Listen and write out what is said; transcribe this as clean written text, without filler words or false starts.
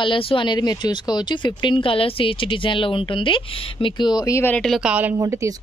Colours అనేది మీరు చూసుకోవచ్చు. 15 కలర్స్ ఈచ్ డిజైన్లో ఉంటుంది. మీకు ఈ వెరైటీలో కావాలనుకుంటే తీసుకో.